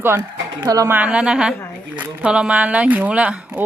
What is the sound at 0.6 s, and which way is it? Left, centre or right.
Speech, right.